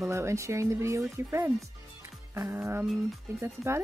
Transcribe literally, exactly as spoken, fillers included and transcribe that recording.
Below and sharing the video with your friends. Um, I think that's about it.